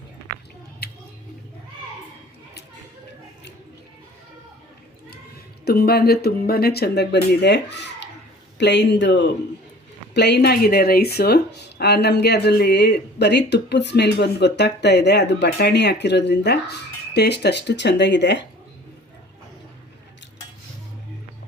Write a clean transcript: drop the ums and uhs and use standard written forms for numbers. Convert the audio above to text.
ತುಂಬ ಅಂದರೆ ತುಂಬಾ ಚೆಂದಾಗಿ ಬಂದಿದೆ. ಪ್ಲೈನಾಗಿದೆ ರೈಸು. ನಮಗೆ ಅದರಲ್ಲಿ ಬರೀ ತುಪ್ಪದ ಸ್ಮೆಲ್ ಬಂದು ಗೊತ್ತಾಗ್ತಾ ಇದೆ. ಅದು ಬಟಾಣಿ ಹಾಕಿರೋದ್ರಿಂದ ಟೇಸ್ಟ್ ಅಷ್ಟು ಚೆಂದಾಗಿದೆ.